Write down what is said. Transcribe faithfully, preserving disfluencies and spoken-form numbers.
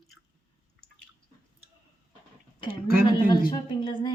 काय काय मी म्हणलं मला म्हणते आणखी? शॉपिंगलाच नाही.